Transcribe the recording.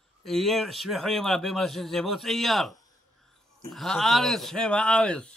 יהיה שמחו יום רבים ראשי תיבות אייר. הארץ הם הארץ.